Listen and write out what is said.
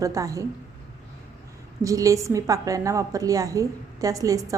आहे. जी लेस मी पाकळ्यांना वापरली आहे त्याच लेसचा.